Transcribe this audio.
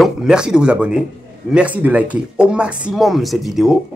Donc, merci de vous abonner. Merci de liker au maximum cette vidéo.